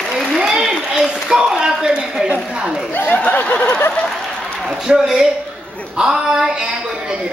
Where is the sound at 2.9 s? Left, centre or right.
Left.